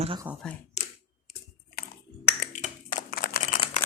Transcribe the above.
นะคะ ขออภัย